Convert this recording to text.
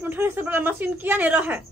Thresher वाला machine किया नहीं रहे।